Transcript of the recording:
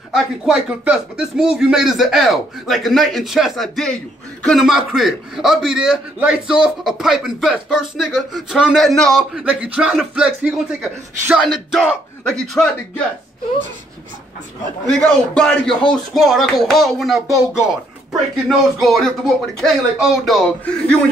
I can quite confess, but this move you made is an L. Like a night in chess, I dare you. Come to my crib. I'll be there, lights off, a pipe and vest. First nigga, turn that knob like he trying to flex. He gonna take a shot in the dark like he tried to guess. Nigga, I will body your whole squad. I go hard when I bogart. Break your nose guard. You have to walk with a cane like old dog. You and